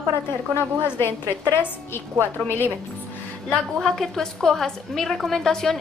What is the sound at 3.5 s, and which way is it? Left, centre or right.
A woman's voice, centre.